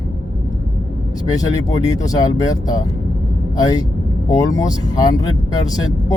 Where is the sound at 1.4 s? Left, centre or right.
Centre.